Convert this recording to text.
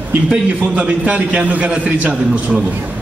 Impegni fondamentali che hanno caratterizzato il nostro lavoro.